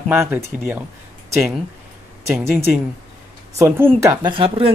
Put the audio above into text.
มากๆเลยทีเดียว เจ๋ง เจ๋งจริงๆ ส่วนผู้กำกับนะครับเรื่อง